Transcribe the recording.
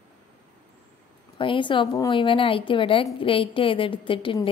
അപ്പോൾ ഈ സോപ്പ് മുഴുവനായിട്ട് ഇവിടെ ഗ്രേറ്റ് ചെയ്തെടുത്തിട്ടുണ്ട്.